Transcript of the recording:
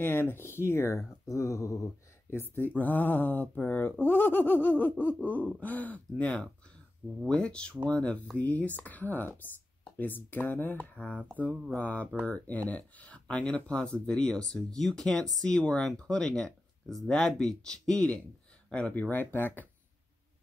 And here, ooh, is the robber. Ooh. Now, which one of these cups is gonna have the robber in it? I'm gonna pause the video so you can't see where I'm putting it, because that'd be cheating. All right, I'll be right back.